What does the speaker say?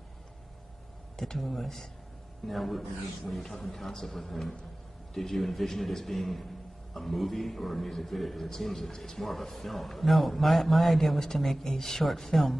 The two of us. Now, when you were talking concept with him, did you envision it as being a movie or a music video? Because it seems it's more of a film. No, my idea was to make a short film.